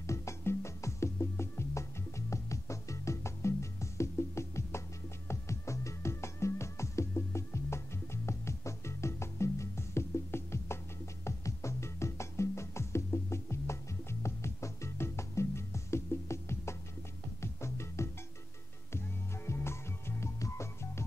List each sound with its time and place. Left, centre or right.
0.0 s music: left